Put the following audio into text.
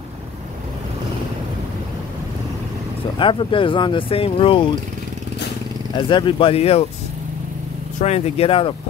So Africa is on the same road as everybody else, trying to get out of